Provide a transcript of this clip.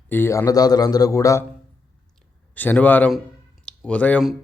ఈ అన్నదాతలందరూ కూడా శనివారం ఉదయం.